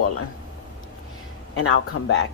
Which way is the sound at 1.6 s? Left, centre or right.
Left.